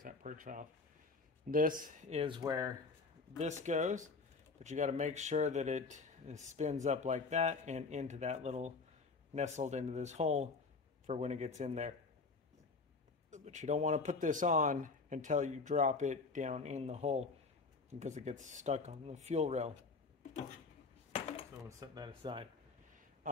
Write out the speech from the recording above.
That purge valve. This is where this goes, but you got to make sure that it spins up like that and into that little, nestled into this hole for when it gets in there. But you don't want to put this on until you drop it down in the hole because it gets stuck on the fuel rail. So we'll set that aside.